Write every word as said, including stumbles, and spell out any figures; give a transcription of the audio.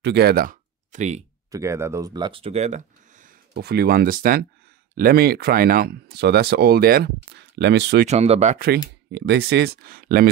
together, three together, those blocks together. Hopefully you understand. Let me try now. So that's all there. Let me switch on the battery. This is, let me